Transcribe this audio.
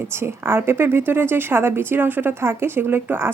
আর পেঁপের ভিতরে যে সাদা বিচির অংশটা থাকে সেগুলো একটু।